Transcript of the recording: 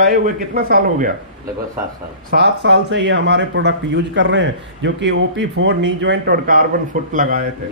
आए हुए कितना साल हो गया? लगभग 7 साल। 7 साल से ये हमारे प्रोडक्ट यूज कर रहे हैं, जो कि OP4 knee joint और कार्बन फुट लगाए थे।